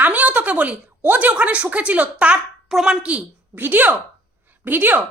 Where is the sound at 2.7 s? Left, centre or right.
Centre.